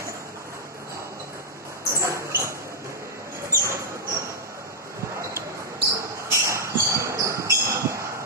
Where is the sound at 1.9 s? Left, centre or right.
Right.